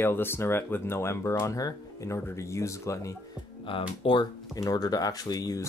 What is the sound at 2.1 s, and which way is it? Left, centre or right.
Speech, left.